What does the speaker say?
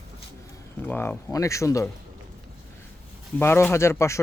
Wow, অনেক সুন্দর। 12,500।